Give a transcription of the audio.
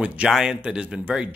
With Giant that has been very